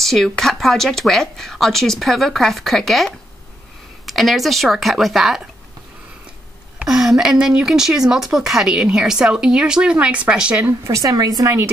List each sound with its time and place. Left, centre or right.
0.0 s speech: centre
6.8 s speech: centre
10.6 s a woman's voice: right